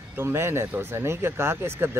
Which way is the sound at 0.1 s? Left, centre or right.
Right.